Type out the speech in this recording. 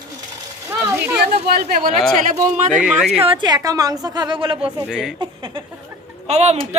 Video তো বলবে, বলে ছেলে বৌমাদের মাছ খাওয়াচ্ছে, একা মাংস খাবে বলে বসেছে। বাবা মুখটা।